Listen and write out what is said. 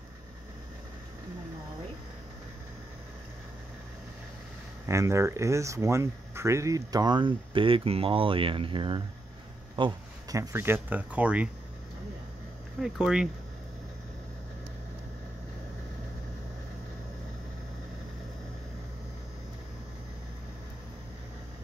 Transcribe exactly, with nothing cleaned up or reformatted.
My molly. And there is one pretty darn big molly in here. Oh, can't forget the Cory. Oh, yeah. Hi, Cory.